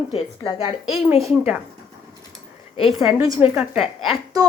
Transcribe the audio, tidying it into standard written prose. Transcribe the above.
Test লাগে। আর এই মেশিনটা, এই স্যান্ডউইচ মেকারটা এত